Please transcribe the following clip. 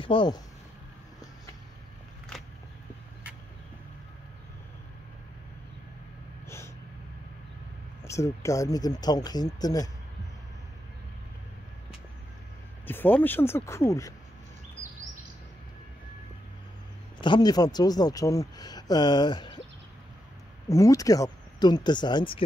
Mal. Absolut geil mit dem Tank hinten. Die Form ist schon so cool. Da haben die Franzosen halt schon Mut gehabt und Designs gemacht.